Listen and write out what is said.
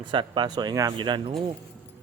สัตว์ป่าสวยงามอยู่ด้านนู้น